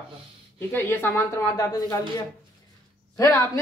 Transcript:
ठीक है, ये समांतर माध्य आपने निकाल लिया। फिर आपने।